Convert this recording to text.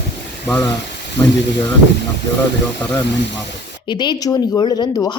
ಭಾಳ ಮಂದಿ ಇದು ನಾವು ದೇವರಾಜ್ ಹೇಳ್ತಾರೆ, ಮಂದಿ ಮಾಡ್ಬೇಕು. ಇದೇ ಜೂನ್ 7ರಂದು.